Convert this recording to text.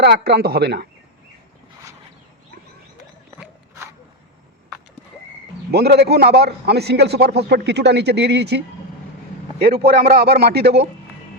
আক্রান্ত হবে না। বন্ধুরা দেখুন, আবার আমি single super phosphate কিছুটা নিচে দিয়ে দিয়েছি। এর উপরে আমরা আবার মাটি দেব।